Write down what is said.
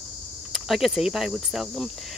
I guess eBay would sell them.